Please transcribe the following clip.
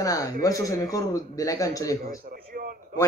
Nada, igual sos el mejor de la cancha lejos. Bueno.